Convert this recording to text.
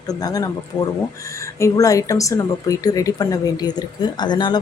மட்டும்தாங்க நம்ம போடுவோம். இவ்வளோ ஐட்டம்ஸும் நம்ம போயிட்டு ரெடி பண்ண வேண்டியது இருக்குது. அதனால்.